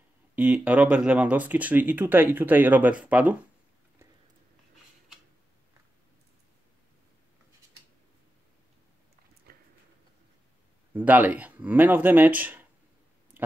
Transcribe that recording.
I Robert Lewandowski, czyli i tutaj, i tutaj Robert wpadł. Dalej, Man of the Match.